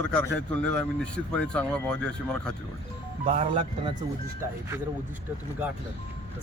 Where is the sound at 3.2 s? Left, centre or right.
Right.